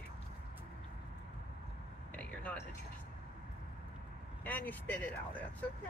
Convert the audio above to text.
Yeah, you're not interested. And you spit it out. That's okay.